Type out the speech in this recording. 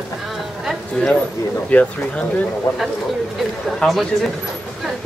Do you have 300? How much is it?